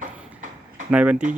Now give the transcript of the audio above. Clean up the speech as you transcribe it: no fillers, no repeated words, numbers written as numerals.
ในวันที่